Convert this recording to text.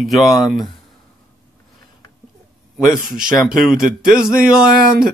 Gone with Shampoo to Disneyland?